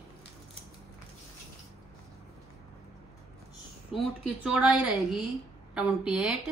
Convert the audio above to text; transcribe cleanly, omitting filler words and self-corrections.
Suit की चौड़ाई रहेगी 28।